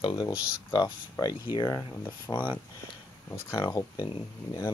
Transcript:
A little scuff right here on the front. I was kind of hoping,